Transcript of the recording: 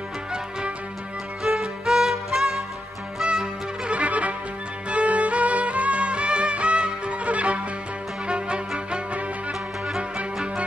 (no speech)